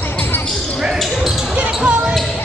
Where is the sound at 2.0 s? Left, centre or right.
Centre.